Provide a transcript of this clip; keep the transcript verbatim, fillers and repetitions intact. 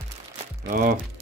No.